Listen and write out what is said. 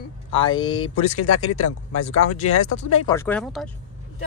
Aí, por isso que ele dá aquele tranco. Mas o carro de resto tá tudo bem, pode correr à vontade.